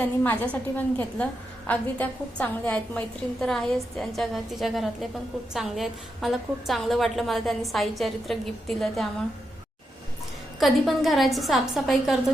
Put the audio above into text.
त्यांनी माझ्यासाठी पण घेतलं. अगदी त्या खूप चांगल्या आहेत. मैत्रीण तर आहेच त्यांच्या तिच्या घरातले पण खूप चांगले आहेत. मला खूप चांगलं वाटलं, मला त्यांनी साई चरित्र गिफ्ट दिलं. त्यामुळं कधी पण घराची साफसफाई करतो.